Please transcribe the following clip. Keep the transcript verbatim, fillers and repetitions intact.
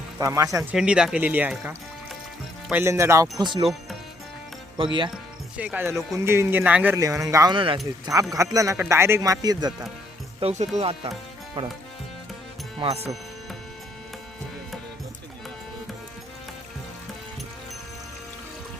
तर माशान शेंडी दाखवलेली आहे का? पहिल्यांदा डाव फसलो, बघूया. विषय काय झालो, कुणगे विणगे नांगरले म्हणून गावनं ना झाप घातला ना का डायरेक्ट मातीत जाता. तवसं तो जाता पण मासं.